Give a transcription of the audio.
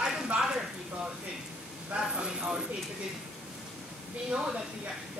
I don't bother people with welcoming our faith because we know that we are.